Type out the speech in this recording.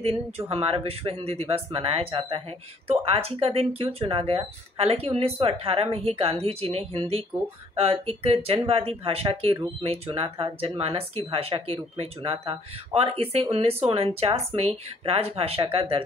दिन जो हमारा विश्व हिंदी दिवस मनाया जाता है, तो आज ही का दिन क्यों चुना गया? हालांकि 1918 में ही गांधी जी ने हिंदी को एक जनवादी भाषा के रूप में चुना था, जनमानस की भाषा के रूप में चुना था और इसे 1949 में राजभाषा का दर्जा।